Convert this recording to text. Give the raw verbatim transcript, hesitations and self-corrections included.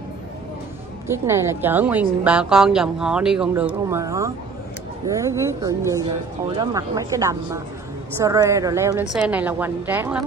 Chiếc này là chở nguyên bà con dòng họ đi còn được không mà đó. Ghế ghế rồi gì rồi. Hồi đó mặc mấy cái đầm mà sơ rê rồi leo lên xe này là hoành tráng lắm.